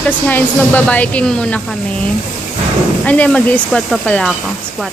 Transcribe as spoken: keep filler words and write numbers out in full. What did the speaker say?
Kasi Heinz, magbabiking muna kami. Ah, hindi, mag-squat pa pala ako. Squat.